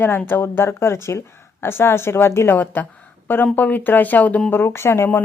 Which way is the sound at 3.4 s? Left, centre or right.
Left.